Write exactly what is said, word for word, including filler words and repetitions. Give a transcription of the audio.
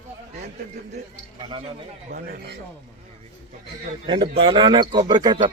ఏం తింటుంది? Banana and banana, కొబ్బరికాయ తప్ప.